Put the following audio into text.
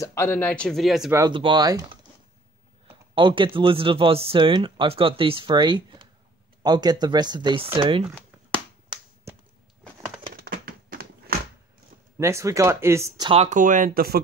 Other nature videos available to buy. I'll get the Lizard of Oz soon. I've got these three. I'll get the rest of these soon. Next we got is Takuan the